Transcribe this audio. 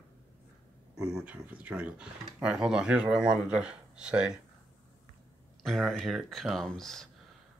One more time for the triangle. All right, hold on. Here's what I wanted to say. All right, here it comes.